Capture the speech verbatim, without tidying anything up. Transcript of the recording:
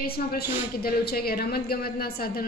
ત્રેવીસમા પ્રશ્નમાં કીધેલું છે કે રમતગમતના સાધનો.